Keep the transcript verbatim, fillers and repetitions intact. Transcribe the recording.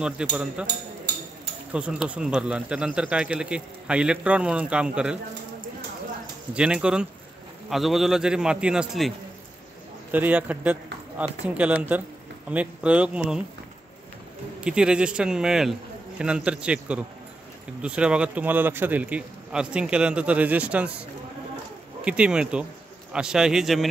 वरतीपर्यंत ठोसून ठोसून भरलं आणि त्यानंतर काय केलं की हा इलेक्ट्रॉन म्हणून काम करेल, जेणेकरून आजूबाजूला जरी माती नसली तरी या खड्ड्यात अर्थिंग केल्यानंतर आम्ही एक प्रयोग म्हणून किती रेजिस्टन्स मिळेल हे नंतर चेक करू. एक दुसऱ्या भागात तुम्हाला लक्षात येईल की अर्थिंग केल्यानंतर तर रेजिस्टन्स किती मिळतो. अशाही जमिनी.